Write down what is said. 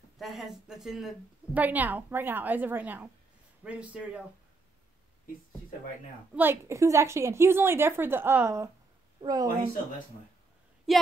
That's in the... Right now, as of right now. Rey Mysterio. She said right now. Like, who's actually in? He was only there for the Royal Rumble. Well, he's still wrestling. Yeah.